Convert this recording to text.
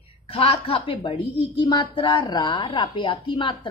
खा, खा पे बड़ी ई की मात्रा, रा, रा पे आ की मात्रा।